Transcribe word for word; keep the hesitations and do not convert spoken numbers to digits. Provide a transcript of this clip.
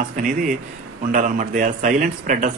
Mask అనేది ఉండాలన్నమాట. They are silent spreaders.